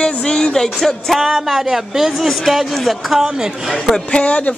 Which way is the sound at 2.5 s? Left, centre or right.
Centre.